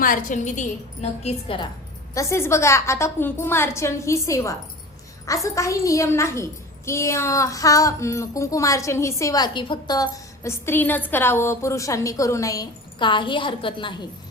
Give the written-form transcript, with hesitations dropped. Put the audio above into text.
अर्चन विधी नक्कीच करा. तसेच बघा, आता कुंकुमार्चन ही सेवा, असं काही नियम नाही की हा कुंकुमार्चन ही सेवा की फक्त स्त्रीनंच करावं, पुरुषांनी करू नये, काही हरकत नाही.